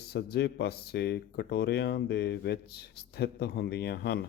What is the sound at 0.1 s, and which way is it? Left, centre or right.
Speech, left.